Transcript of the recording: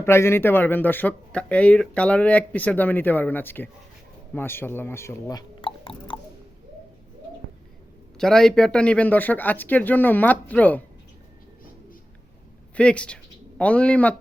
প্রাইজে নিতে পারবেন দর্শক, এই কালারের এক পিসের দামে নিতে পারবেন আজকে। মাশাল্লাহ মাশাল্লাহ। যারা এই পেয়ারটা নেবেন দর্শক, আজকের জন্য মাত্র ফিক্সড অনলি মাত্র।